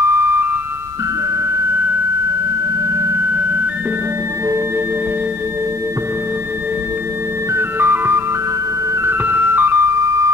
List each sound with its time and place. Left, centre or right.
0.1 s music: right
3.0 s a sound: right
7.5 s music: right